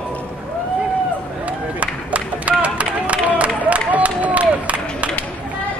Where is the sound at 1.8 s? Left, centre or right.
Right.